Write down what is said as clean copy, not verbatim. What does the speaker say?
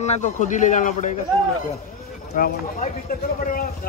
तो खुद ही ले जाना पड़ेगा सामान। रावण।